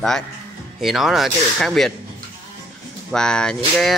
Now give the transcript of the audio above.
Đấy, thì nó là cái điểm khác biệt. Và những cái.